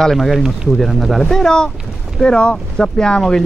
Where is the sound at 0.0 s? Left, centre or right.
Centre.